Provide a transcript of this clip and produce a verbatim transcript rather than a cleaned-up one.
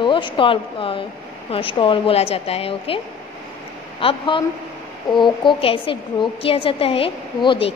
वो stall stall बोला जाता है। ओके, अब हम ओ को कैसे ड्रॉ किया जाता है वो देख।